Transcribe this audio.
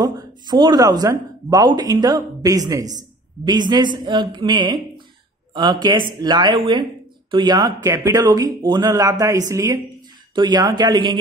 4,000 bought in the business, business में cash लाए हुए, तो यहां कैपिटल होगी, ओनर लाता है इसलिए, तो यहां क्या लिखेंगे?